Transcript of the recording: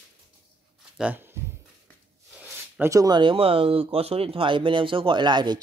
Đây. Nói chung là nếu mà có số điện thoại thì bên em sẽ gọi lại để.